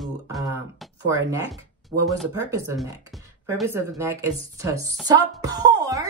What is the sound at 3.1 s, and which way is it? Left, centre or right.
A woman's voice, centre.